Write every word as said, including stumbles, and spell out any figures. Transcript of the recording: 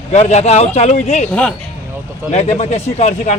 घर जाता आहोत चालू इथे. हा. नाही ते मग त्या शिकार शिकार.